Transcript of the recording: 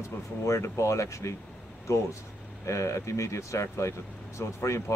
For where the ball actually goes at the immediate start flight. So it's very important.